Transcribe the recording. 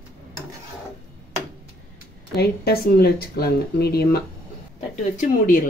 லைட்டாக சிம்மில் வச்சுக்கலாங்க, மீடியமாக தட்டு வச்சு மூடிடலாம்.